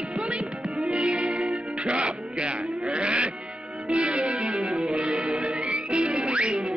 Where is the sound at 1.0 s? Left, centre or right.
Right.